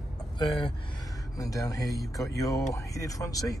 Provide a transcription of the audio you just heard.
Up there, and then down here you've got your heated front seat.